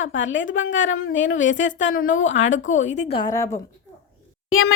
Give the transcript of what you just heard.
పర్లేదు బంగారం, నేను వేసేస్తాను, నువ్వు ఆడుకో. ఇది గారాబం. ప్రియమైన.